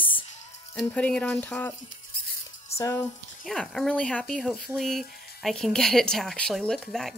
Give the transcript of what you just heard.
And putting it on top. So yeah, I'm really happy. Hopefully I can get it to actually look that